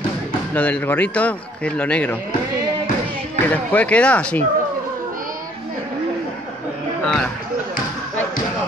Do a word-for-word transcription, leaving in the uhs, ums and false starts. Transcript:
Lo del gorrito, que es lo negro. Que después queda así. Ahora.